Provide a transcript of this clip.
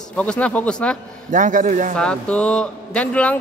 Fokus nah, fokus nah. Jangan angkat dulu, jangan. Satu, jangan dulu.